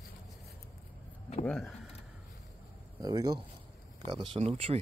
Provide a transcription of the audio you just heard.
All right, there we go. Got us a new tree.